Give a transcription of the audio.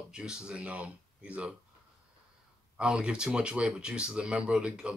Juice is in, I don't want to give too much away, but Juice is a member of